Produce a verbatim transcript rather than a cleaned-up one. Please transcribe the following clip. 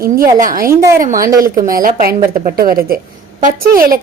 இந்தியால ஐந்தாயிரம் ஆண்டுகளுக்கு மேல பயன்படுத்தப்பட்டு வருது. பச்சை ஏலக்காய்.